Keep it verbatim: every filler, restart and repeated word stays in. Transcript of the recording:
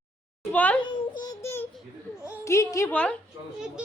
বল, কি কি বল।